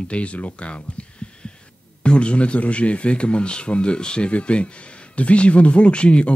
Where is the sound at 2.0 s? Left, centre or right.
Left.